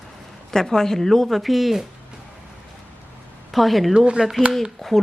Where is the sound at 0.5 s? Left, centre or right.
Centre.